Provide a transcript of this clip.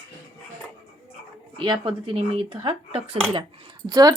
या पद्धतीने मी इथं हा टक्स दिला. जर